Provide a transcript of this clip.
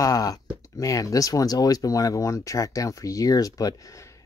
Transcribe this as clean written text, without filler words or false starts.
Man, this one's always been one I've wanted to track down for years, but